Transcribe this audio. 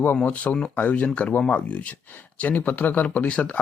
યુવા મહોત્સવનું આયોજન કરવામાં આવ્યું છે, જેની પત્રકાર પરિષદ.